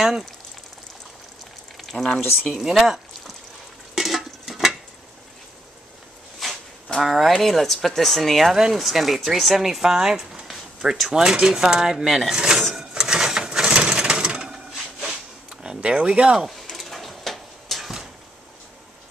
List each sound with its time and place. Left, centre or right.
1.8 s a sound: centre
2.5 s speech: centre
3.9 s stir: centre
6.4 s a sound: centre
7.0 s speech: centre
12.4 s drawer open or close: centre
12.7 s sewing machine: centre
16.4 s drawer open or close: centre